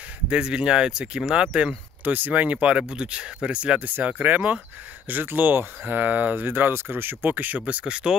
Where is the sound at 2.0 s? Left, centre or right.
Right.